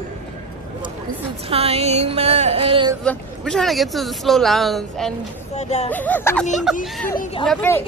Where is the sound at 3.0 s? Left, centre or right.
Centre.